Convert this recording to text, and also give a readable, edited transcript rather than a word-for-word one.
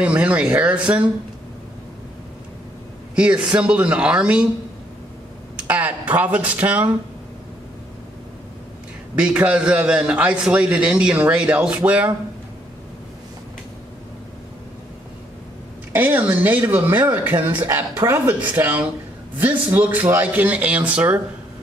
Henry Harrison. He assembled an army at Prophetstown because of an isolated Indian raid elsewhere. And the Native Americans at Prophetstown, this looks like an answer